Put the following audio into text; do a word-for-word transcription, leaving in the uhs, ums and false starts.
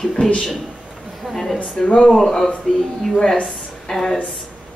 Occupation. And it's the role of the U S as